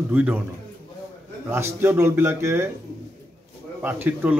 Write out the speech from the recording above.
দুই ধৰণৰ। ৰাষ্ট্ৰীয় দলবিলাকে প্ৰাৰ্থিত্ব।